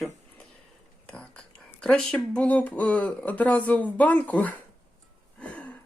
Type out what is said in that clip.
Так. Краще б було б одразу в банку.